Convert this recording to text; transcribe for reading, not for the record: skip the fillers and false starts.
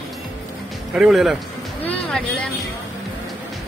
അടിപൊളിയല്ലേ? അടിപൊളിയാണ്.